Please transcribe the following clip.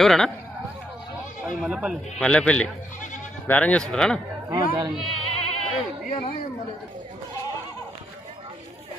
ఎవరన్నా? అది మల్లెపల్లి. మల్లెపల్లి. బేరం చేస్తుంటారా? బేరం.